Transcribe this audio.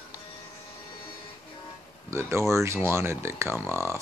The doors wanted to come off.